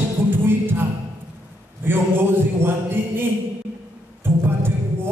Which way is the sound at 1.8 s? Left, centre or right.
Right.